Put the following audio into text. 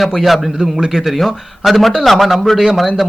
பொய்யா அப்படின்றது உங்களுக்கே தெரியும். அது மட்டும் இல்லாம நம்மளுடைய மறைந்த